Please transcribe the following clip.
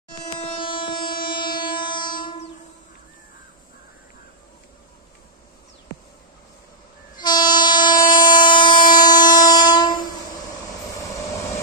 (no speech)